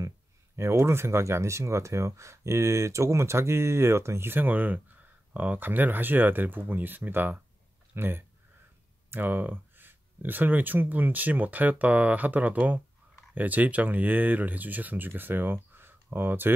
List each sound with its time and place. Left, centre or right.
0.6 s speech: right
4.3 s speech: right